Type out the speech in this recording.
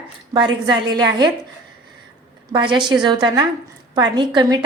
बारीक झालेल्या आहेत. भाज्या शिजवताना पाणी कमी.